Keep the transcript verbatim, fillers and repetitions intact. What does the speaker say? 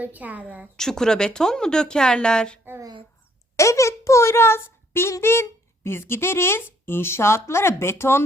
Dökerler. Çukura beton mu dökerler? Evet. Evet Poyraz, bildin. Biz gideriz inşaatlara beton.